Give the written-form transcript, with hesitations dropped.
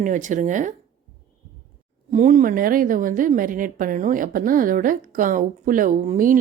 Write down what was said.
பண்ணி வச்சுருங்க. 3 மணி நேரம் இதை வந்து மேரினேட் பண்ணணும். அப்போ தான் அதோட உப்புல மீன்.